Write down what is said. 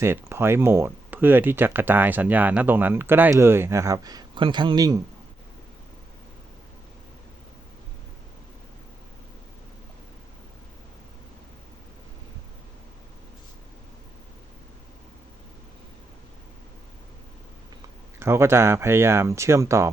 Point Mode เพื่อที่จะกระจายสัญญาณณตรงนั้นก็ได้เลยนะครับ ค่อนข้างนิ่ง เขาก็จะพยายามเชื่อมต่อ